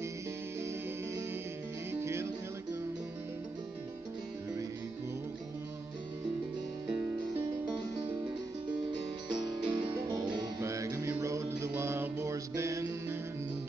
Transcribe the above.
Kittle Killicum, Old Bagum, he rode to the wild boar's den and